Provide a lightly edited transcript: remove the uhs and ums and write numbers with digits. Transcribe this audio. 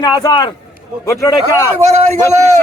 হাজার 32 টাকা।